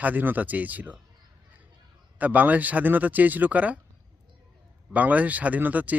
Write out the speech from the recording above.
স্বাধীনতা চেয়েছিল। তা বাংলাদেশের স্বাধীনতা চেয়েছিল কারা? বাংলাদেশের স্বাধীনতা চেয়ে।